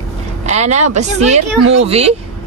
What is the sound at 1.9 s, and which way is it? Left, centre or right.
Speech, centre.